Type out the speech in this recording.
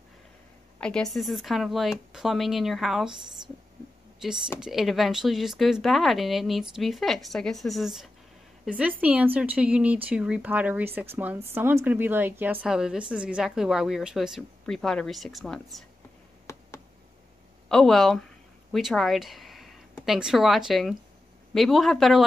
I guess this is kind of like plumbing in your house. Just, it eventually just goes bad and it needs to be fixed. I guess this is this the answer to you need to repot every 6 months? Someone's going to be like, yes, Heather, this is exactly why we were supposed to repot every 6 months. Oh well, we tried. Thanks for watching. Maybe we'll have better luck.